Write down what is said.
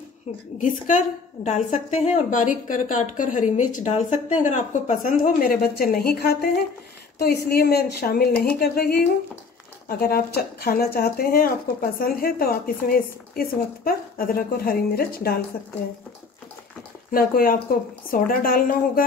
घिसकर डाल सकते हैं और बारीक कर काट कर हरी मिर्च डाल सकते हैं अगर आपको पसंद हो। मेरे बच्चे नहीं खाते हैं तो इसलिए मैं शामिल नहीं कर रही हूँ। अगर आप खाना चाहते हैं, आपको पसंद है, तो आप इसमें इस वक्त पर अदरक और हरी मिर्च डाल सकते हैं। ना कोई आपको सोडा डालना होगा।